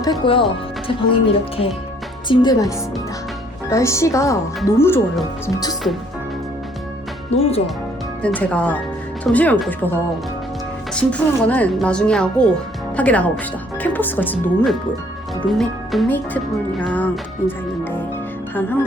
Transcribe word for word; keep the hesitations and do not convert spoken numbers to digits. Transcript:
했고요. 제 방에는 이렇게 짐들만 있습니다. 날씨가 너무 좋아요. 진짜 미쳤어. 너무 좋아. 근데 제가 점심을 먹고 싶어서 짐 푸는 거는 나중에 하고 밖에 나가봅시다. 캠퍼스가 진짜 너무 예뻐요. 룸메, 룸메이트 분이랑 인사했는데 단 한.